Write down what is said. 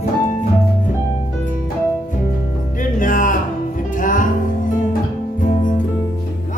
Didn't I the time?